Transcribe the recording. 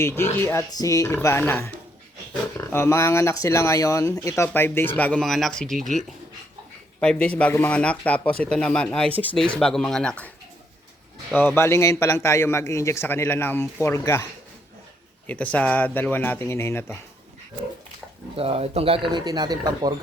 Gigi at si Ivana. Oh, manganganak sila ngayon. Ito 5 days bago manganak si Gigi. 5 days bago manganak. Tapos ito naman ay 6 days bago manganak. So bali ngayon pa lang tayo mag-inject sa kanila ng Porga. Ito sa dalawa nating inahin na to. So itong gagamitin natin pang Porga.